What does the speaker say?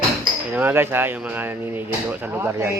Yun na mga guys ha, yung mga naninigil ho sa lugar yan.